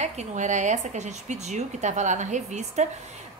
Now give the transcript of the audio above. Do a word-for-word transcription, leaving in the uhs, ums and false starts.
Que não era essa que a gente pediu, que tava lá na revista.